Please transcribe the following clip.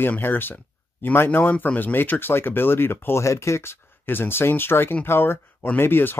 Liam Harrison. You might know him from his Matrix-like ability to pull head kicks, his insane striking power, or maybe his